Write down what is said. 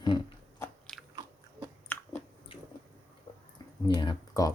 เนี่ยครับกรอบ